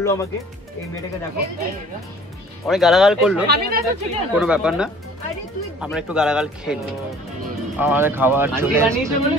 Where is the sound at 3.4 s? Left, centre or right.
Right.